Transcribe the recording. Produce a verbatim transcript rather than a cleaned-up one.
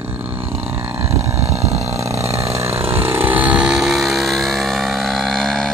(no speech)